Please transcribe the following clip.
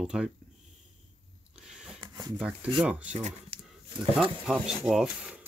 Type. And back to go. So the top pops off.